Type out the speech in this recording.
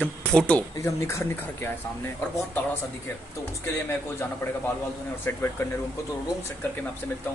Photo एकदम निखर निखर के आए सामने और बहुत तगड़ा सा दिखे। तो उसके लिए मेरे को जाना पड़ेगा बाल वाल धोने और सेट वेट करने रूम को। तो रूम सेट करके मैं आपसे मिलता हूँ।